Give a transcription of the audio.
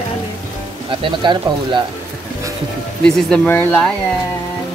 Ate, magkano pahula? This is the Merlion.